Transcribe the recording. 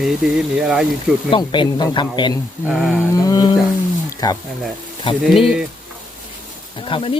มีดีมีอะไรอยู่จุดหนึ่ง ต้องเป็นต้องทำเป็น ต้องรู้จัก ครับ นั่นแหละ ครับ ทีนี้ นี่ ครับ มานี่